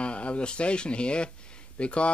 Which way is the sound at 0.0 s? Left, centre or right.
Left.